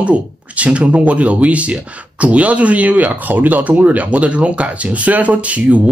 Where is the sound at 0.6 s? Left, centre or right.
Right.